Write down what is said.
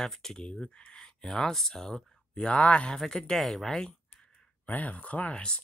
To do. And also, we all have a good day, right? Right, of course.